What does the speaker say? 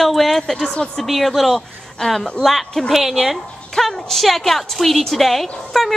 With that just wants to be your little lap companion, come check out Tweety today from your